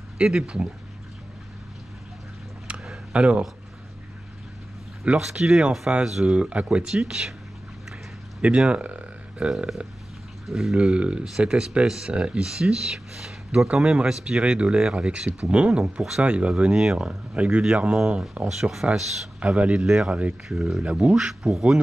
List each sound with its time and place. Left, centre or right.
0.2 s speech: centre
2.7 s a sound: centre
3.1 s speech: centre
5.1 s speech: centre
8.5 s a sound: centre
10.4 s speech: centre
14.4 s speech: centre
15.8 s speech: centre
16.3 s speech: centre
18.5 s speech: centre
19.4 s speech: right
20.4 s speech: centre